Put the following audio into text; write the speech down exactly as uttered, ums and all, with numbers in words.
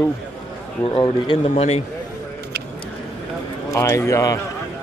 We're already in the money. I uh,